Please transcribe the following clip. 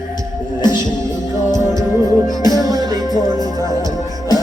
และฉันเองก็รู้แม้ว่าได้พ้นผ่าน